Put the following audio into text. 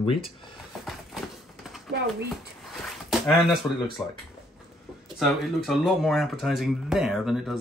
Wheat. Wow, wheat. And that's what it looks like. So it looks a lot more appetizing there than it does.